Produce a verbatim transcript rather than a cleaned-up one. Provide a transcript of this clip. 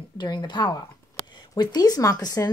during the powwow. With these moccasins,